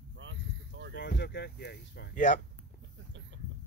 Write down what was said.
Bronze is the target. Bronze okay? Yeah, he's fine. Yep.